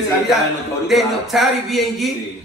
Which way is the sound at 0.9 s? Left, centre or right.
Centre.